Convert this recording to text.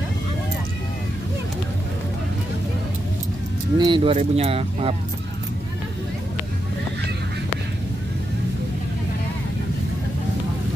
Ini 2000-nya, maaf.